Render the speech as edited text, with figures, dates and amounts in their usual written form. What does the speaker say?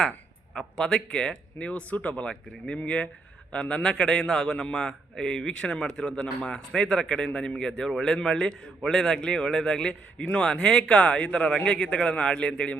ಆ ಪದಕ್ಕೆ ನೀವು ಸೂಟಬಲ್ ಆಗ್ತೀರಿ. ನಿಮಗೆ ನನ್ನ ಕಡೆಯಿಂದ ಹಾಗೂ ನಮ್ಮ ಈ ವೀಕ್ಷಣೆ ಮಾಡ್ತಿರುವಂಥ ನಮ್ಮ ಸ್ನೇಹಿತರ ಕಡೆಯಿಂದ ನಿಮಗೆ ದೇವರು ಒಳ್ಳೇದು ಮಾಡಲಿ, ಒಳ್ಳೇದಾಗಲಿ, ಒಳ್ಳೇದಾಗಲಿ. ಇನ್ನೂ ಅನೇಕ ಈ ಥರ ರಂಗಗೀತೆಗಳನ್ನು ಹಾಡಲಿ ಅಂತೇಳಿ.